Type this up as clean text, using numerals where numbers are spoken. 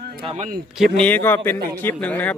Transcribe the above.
ถ้ามัน คลิปนี้ก็เป็นอีกคลิปหนึ่งนะครับ